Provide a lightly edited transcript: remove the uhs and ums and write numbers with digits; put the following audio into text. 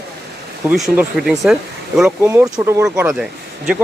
খুবই সুন্দর ফিটিংসের। এগুলো কোমর ছোট বড় করা যায় যে।